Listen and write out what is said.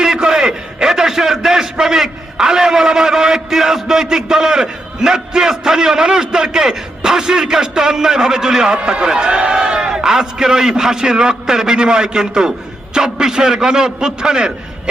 করে এদেশের দেশপ্রেমিক আলেম ওলামা এবং একটি রাজনৈতিক দলের নেতৃস্থানীয় মানুষদেরকে ফাঁসির কাষ্ঠে অন্যায়ভাবে ঝুলিয়ে হত্যা করেছে। আজকের ওই ফাঁসির রক্তের বিনিময়ে কিন্তু 24-এর গণ অভ্যুত্থানের।